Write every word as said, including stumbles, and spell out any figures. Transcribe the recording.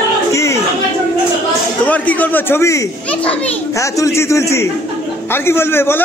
কি তোমার কি করবো ছবি? হ্যাঁ তুলছি তুলছি। আর কি বলবে বলো?